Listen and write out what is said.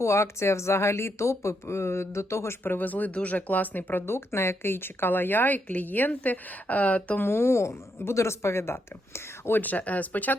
Акція взагалі топ. До того ж привезли дуже класний продукт, на який чекала я і клієнти, тому буду розповідати. Отже, спочатку.